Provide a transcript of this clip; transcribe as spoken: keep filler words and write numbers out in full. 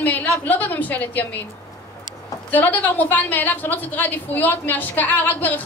מאליו, לא בממשלת ימין. זה לא דבר מובן מאליו לשנות סדרי עדיפויות מהשקעה רק ברכ...